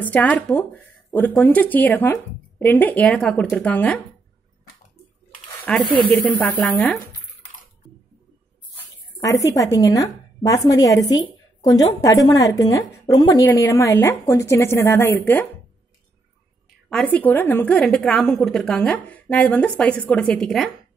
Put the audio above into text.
Star பூ, ஒரு கொஞ்சம் சீரகம், 2 ஏலக்காய் கொடுத்துருக்காங்க. அரிசி எப்படி இருக்குன்னு பார்க்கலாங்க. அரிசி பார்த்தீங்கன்னா பாஸ்மதி அரிசி கொஞ்சம் தடுமனாக இருக்குங்க. ரொம்ப நீள நீளமாக இல்லை, கொஞ்சம் சின்ன சின்னதாக தான் இருக்குது. அரிசி கூட நமக்கு 2 கிராம்பும் கொடுத்துருக்காங்க. நான் இது வந்து ஸ்பைசஸ் கூட சேர்த்திக்கிறேன்.